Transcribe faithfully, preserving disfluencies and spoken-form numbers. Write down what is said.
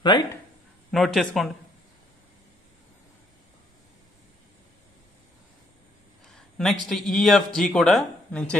Right, note చేసుకోండి. Next EFG కూడా నేను.